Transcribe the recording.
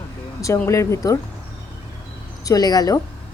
জঙ্গলের ভিতর চলে গেল।